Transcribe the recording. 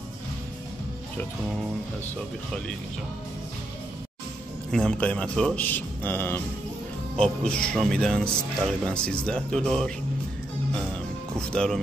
جاتون حسابی خالی اینجا. این هم قیمتاش. آبگوشت رو می‌دن تقریبا 13 دلار، کوفته رو.